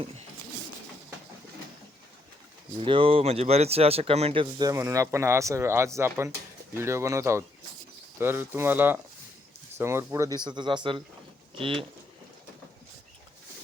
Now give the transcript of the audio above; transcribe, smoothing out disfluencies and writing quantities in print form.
Video म्हणजे बरेचसे असे कमेंट येत होते, म्हणून आपण आज आपण व्हिडिओ बनवत आहोत. तर तुम्हाला समोर पुढं दिसतच असेल की.